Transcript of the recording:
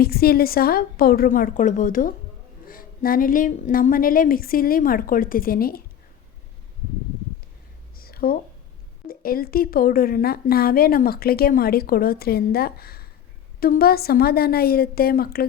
ಮಿಕ್ಸಿಯಲ್ಲಿ ಸಹ ಪೌಡ್ರು ಮಾಡ್ಕೊಳ್ಬೋದು. ನಾನಿಲ್ಲಿ ನಮ್ಮನೇಲೇ ಮಿಕ್ಸಿಲಿ ಮಾಡ್ಕೊಳ್ತಿದ್ದೀನಿ. ಸೊ ಹೆಲ್ತಿ ಪೌಡರನ್ನು ನಾವೇ ನಮ್ಮ ಮಕ್ಕಳಿಗೆ ಮಾಡಿ ಕೊಡೋದ್ರಿಂದ ತುಂಬ ಸಮಾಧಾನ ಇರುತ್ತೆ ಮಕ್ಳಿಗೆ.